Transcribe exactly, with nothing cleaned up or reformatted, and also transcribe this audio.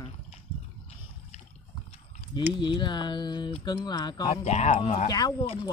Vậy vậy là cưng là con Hết chả ông ạ. Cháu của ông.